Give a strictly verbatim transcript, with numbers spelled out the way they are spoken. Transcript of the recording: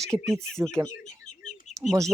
Підстілки. Можливо,